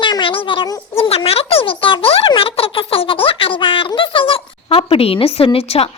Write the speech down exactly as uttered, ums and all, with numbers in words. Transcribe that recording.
நாம் அனைவரும் இந்த மரத்தை விட்டு வேறு மரத்திற்கு செல்வதே அறிவார்ந்த செயல். அப்படின்னு சொன்னுச்சான்.